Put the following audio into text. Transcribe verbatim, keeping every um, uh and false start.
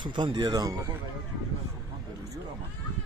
Sultan diye de anılır.